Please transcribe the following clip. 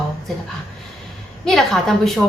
ซี้นะคะ นี่แหละค่ะท่านผู้ชม